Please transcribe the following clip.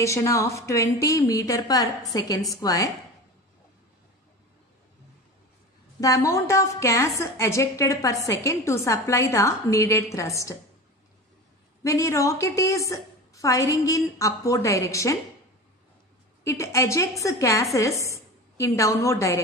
Of 20 meter per second square. The amount of gas ejected per second to supply the needed thrust. When a rocket is firing in upward direction, it ejects gases in downward direction.